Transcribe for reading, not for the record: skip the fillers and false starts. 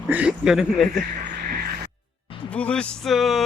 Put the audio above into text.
Görünmedi. Buluştuk.